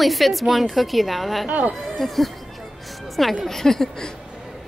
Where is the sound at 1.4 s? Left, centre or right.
Right.